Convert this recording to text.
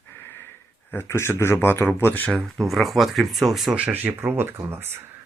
Тут ще дуже багато роботи, ще, ну, врахувати, крім цього всього, ще ж є проводка у нас.